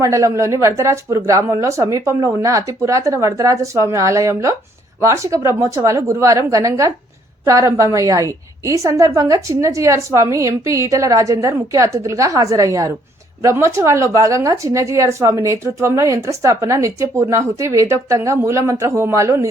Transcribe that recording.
మండలంలోని వరదరాజ్పూర్ గ్రామంలో సమీపంలో ఉన్న అతి పురాతన వరదరాజస్వామి ఆలయంలో వార్షిక బ్రహ్మోత్సవాలు గురువారం ఘనంగా ప్రారంభమయ్యాయి. ఈ సందర్భంగా చిన్నజీయర్ స్వామి, ఎంపీ ఈటల రాజేందర్ ముఖ్య అతిథులుగా హాజరయ్యారు. బ్రహ్మోత్సవాల్లో భాగంగా చిన్నజీయర్ స్వామి నేతృత్వంలో యంత్రస్థాపన, నిత్య పూర్ణాహుతి, వేదోక్తంగా మూలమంత్ర హోమాలు,